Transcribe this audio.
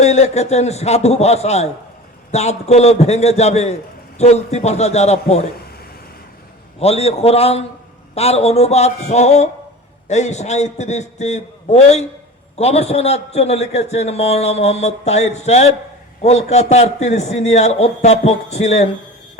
লিখেছেন সাধু ভাষায়, দাঁতগুলো ভেঙে যাবে চলতি ভাষা যারা পড়ে। হলি কোরআন তার অনুবাদ সহ এই 37টি বই গবেষণার জন্য লিখেছেন মাওলানা মোহাম্মদ তাহির সাহেব। কলকাতার তিনি সিনিয়র অধ্যাপক ছিলেন।